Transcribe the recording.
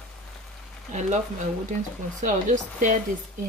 I love my wooden spoon, so I'll just stir this in.